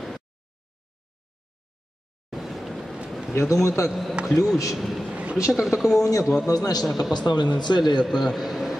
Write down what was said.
Я думаю, так, ключ. Ключа как такового нету. Однозначно это поставленные цели, это